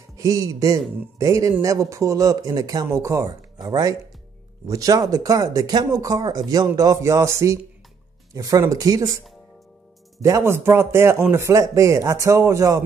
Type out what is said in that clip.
They didn't never pull up in a camo car, all right? With y'all, the camo car of Young Dolph y'all see in front of Makeda's, that was brought there on the flatbed. I told y'all,